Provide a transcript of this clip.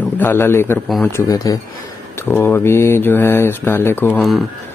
डाला लेकर पहुंच चुके थे। तो अभी जो है इस डाले को हम।